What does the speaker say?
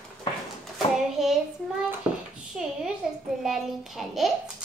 So here's my shoes of the Lelly Kelly.